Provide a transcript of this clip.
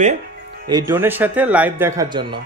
এই ড্রোনের সাথে লাইভ দেখার জন্য।